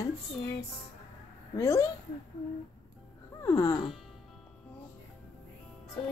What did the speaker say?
Yes. Really? Mm-hmm. Huh. So.